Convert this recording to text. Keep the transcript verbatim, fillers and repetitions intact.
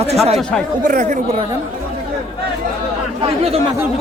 সাতশো ষাট। উপরে রাখেন, উপরে রাখেন।